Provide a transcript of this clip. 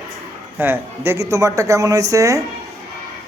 হ্যাঁ, দেখি তোমারটা কেমন হয়েছে।